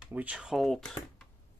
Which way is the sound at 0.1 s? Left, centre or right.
Centre.